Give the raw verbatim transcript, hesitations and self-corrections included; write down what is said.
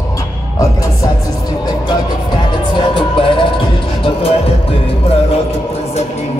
О, красавцы с педагогов, цвету бороды, о, туалетные пророки прозорливые.